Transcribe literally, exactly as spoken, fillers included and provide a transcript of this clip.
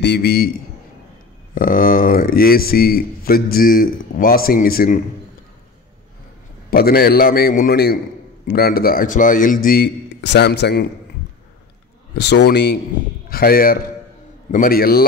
T V, A C, fridge, washing machine பார்த்தீங்கன்னா எல்லாமே முன்னணி பிராண்டு தான். ஆக்சுவலாக LG, Samsung, Sony, higher இந்த மாதிரி எல்லா.